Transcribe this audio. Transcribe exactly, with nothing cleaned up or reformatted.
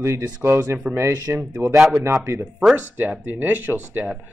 Disclose information. Well, that would not be the first step, the initial step.